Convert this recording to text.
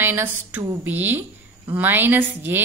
Minus 2b minus a.